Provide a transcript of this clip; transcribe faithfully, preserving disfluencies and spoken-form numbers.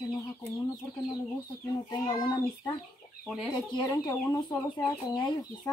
Se enoja con uno porque no le gusta que uno tenga una amistad. Por eso. Que quieren que uno solo sea con ellos, quizás.